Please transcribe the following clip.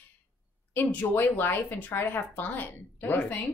Enjoy life and try to have fun. Don't you think?